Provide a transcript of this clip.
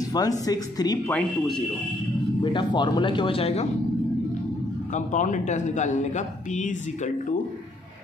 163.20। बेटा फॉर्मूला क्या हो जाएगा कंपाउंड इंटरेस्ट निकालने का? P is equal to